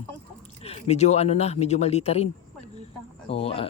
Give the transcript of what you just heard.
Medyo ano na, medyo maldita rin. Maldita. Oh,